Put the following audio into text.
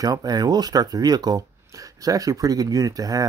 Jump, and it will start the vehicle. It's actually a pretty good unit to have.